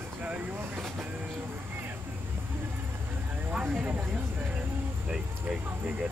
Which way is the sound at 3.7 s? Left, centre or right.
Right.